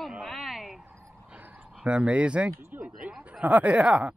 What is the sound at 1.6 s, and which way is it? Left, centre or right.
Speech, centre.